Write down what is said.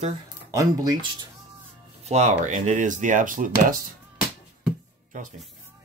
Unbleached flour, and it is the absolute best. Trust me.